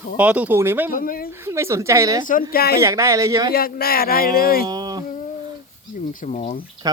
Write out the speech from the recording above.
พอถูกๆนี่ไม่สนใจเลย ไม่สนใจ ไม่อยากได้เลยใช่ไหม ไม่อยากได้อะไรเลย อ๋อ ยุ่งสมอง ครับ